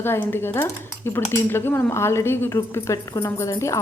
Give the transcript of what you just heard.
అయింది కదా. ఇప్పుడు దీంట్లోకి మనం ఆల్రెడీ రుబ్బి పెట్టుకున్నాం కదండి.